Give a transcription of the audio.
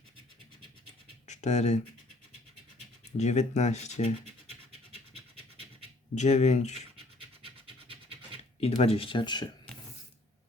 4, 19, 9 i 23.